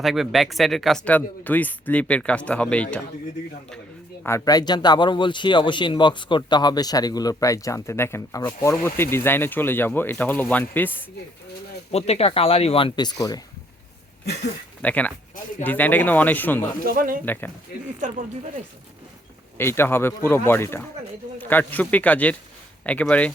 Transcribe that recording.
থাকবে ব্যাক সাইডের কাজটা, দুই স্লিপের কাজটা হবে এইটা। আর প্রাইস জানতে আবারও বলছি, অবশ্যই ইনবক্স করতে হবে শাড়িগুলোর প্রাইস জানতে। দেখেন, আমরা পরবর্তী ডিজাইনে চলে যাব। এটা হলো ওয়ান পিস, প্রত্যেকটা কালারই ওয়ান পিস করে। দেখেন, ডিজাইনটা কিন্তু অনেক সুন্দর। দেখেন, এইটা হবে পুরো বডিটা কারচুপি কাজের একেবারে।